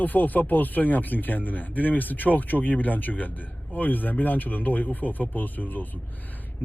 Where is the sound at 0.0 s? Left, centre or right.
Left.